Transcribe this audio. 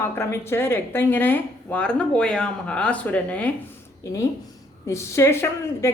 ആക്രമിച്ച് രക്തം ഇങ്ങനെ വാർന്നു പോയ ആ മഹാസുരനെ ഇനി നിശേഷം.